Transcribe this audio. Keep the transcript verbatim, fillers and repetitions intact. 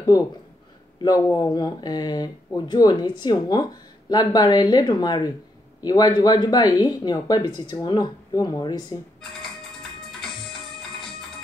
Pé òkun lọ́wọ́ wọn, ojú òní tì wọ́n lágbára Elédùmarè. Iwájú iwájú báyìí ni ọ̀pẹ́ ibi títí wọn náà yóò mọ̀ rí sí.